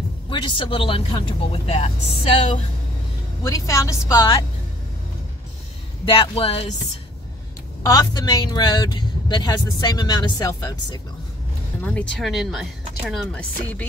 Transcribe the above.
We're just a little uncomfortable with that. So Woody found a spot that was off the main road but has the same amount of cell phone signal. And let me turn on my CB.